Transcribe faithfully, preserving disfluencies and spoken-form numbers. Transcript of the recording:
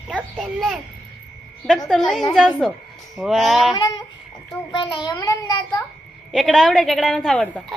Doctor ને. દફતર લઈને જાશો? વાહ. તું પેલા એમનેમ જાતો. એકડા આવડે કે એકડા નથી આવડતા?